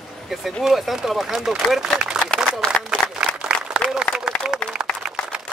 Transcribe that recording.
Que seguro están trabajando fuerte y están trabajando bien. Pero sobre todo,